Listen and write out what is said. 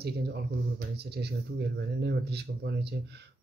चाहिँ के भन्छ, अल्कोहल ग्रुप भनेको चाहिँ त्यसको 2L भने। Name this compound चाहिँ।